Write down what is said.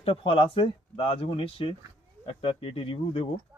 একটা ফল আছে, দা যখন এসছে একটা কেটে রিভিউ দেবো।